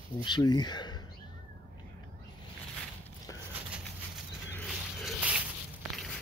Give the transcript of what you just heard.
We'll see.